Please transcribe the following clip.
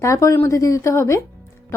তারপর এর মধ্যে দিয়ে দিতে হবে।